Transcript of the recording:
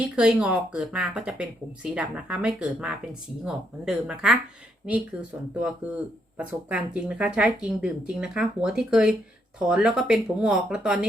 ที่เคยงอกเกิดมาก็จะเป็นผมสีดำนะคะ ไม่เกิดมาเป็นสีงอกเหมือนเดิมนะคะ นี่คือส่วนตัวคือประสบการณ์จริงนะคะ ใช้จริงดื่มจริงนะคะ หัวที่เคยถอนแล้วก็เป็นผมงอกแล้วตอนนี้